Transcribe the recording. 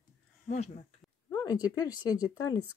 Можно. Ну и теперь все детали.